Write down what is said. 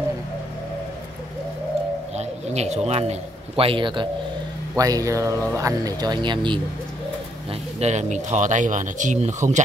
Đấy, nó nhảy xuống ăn này, quay ra nó ăn để cho anh em nhìn. Đấy, đây là mình thò tay vào là chim nó không chạy.